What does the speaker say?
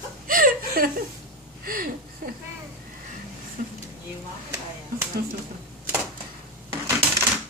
Nhiều món thôi à.